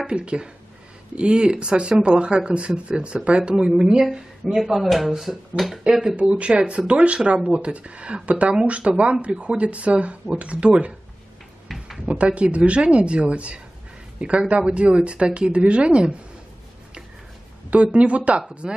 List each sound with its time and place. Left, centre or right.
0.0 s speech: right
4.6 s speech: centre
5.9 s speech: right
12.1 s speech: right
17.9 s speech: right